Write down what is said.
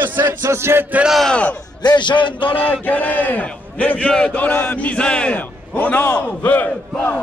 Cette société-là, les jeunes dans la galère, les vieux dans la misère, on n'en veut pas.